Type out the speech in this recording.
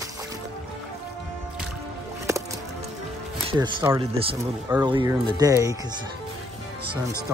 I should have started this a little earlier in the day because the sun's